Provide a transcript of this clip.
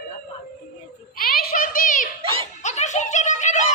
এই সন্দীপ, কথা শুনছো না কেন?